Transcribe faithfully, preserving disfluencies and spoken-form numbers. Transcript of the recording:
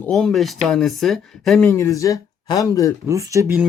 on beş tanesi hem İngilizce hem de Rusça bilmek.